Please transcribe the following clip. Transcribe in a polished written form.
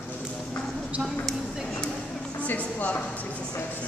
What time were you thinking? 6 o'clock, 6 to 6.